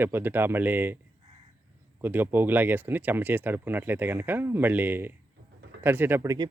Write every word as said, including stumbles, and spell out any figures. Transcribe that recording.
రేపొద్దుట మళ్ళీ కొద్దిగా పోగులాగా వేసుకుని చెమ్మ చేసి తడుపుకున్నట్లయితే కనుక మళ్ళీ తడిచేటప్పటికి.